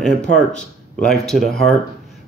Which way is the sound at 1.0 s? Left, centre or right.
Centre.